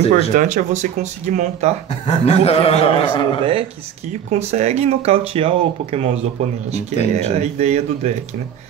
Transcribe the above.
O importante é você conseguir montar Pokémons no decks que conseguem nocautear o Pokémon do oponente, que é a ideia do deck, né?